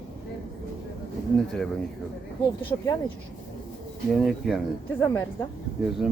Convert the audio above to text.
Не треба нічого. Вов, ти що, п'яний чи що? Я не п'яний. Ти замерз, да? Я.